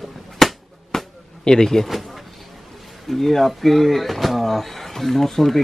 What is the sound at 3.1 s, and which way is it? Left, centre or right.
Speech, centre.